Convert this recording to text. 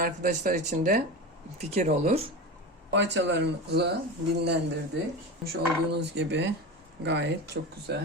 Arkadaşlar için de fikir olur. Poğaçalarımızı dinlendirdik. Görmüş olduğunuz gibi gayet çok güzel.